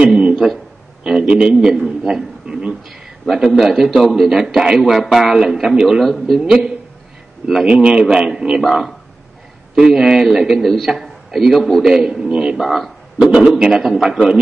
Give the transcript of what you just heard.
Nhìn thôi, chỉ để nhìn thôi. Và trong đời Thế Tôn thì đã trải qua ba lần cám dỗ lớn. Thứ nhất là cái ngai vàng, ngài bỏ. Thứ hai là cái nữ sắc ở dưới gốc Bồ Đề, ngài bỏ. Đúng là lúc ngài đã thành Phật rồi.